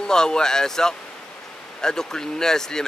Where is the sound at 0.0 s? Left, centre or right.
Centre.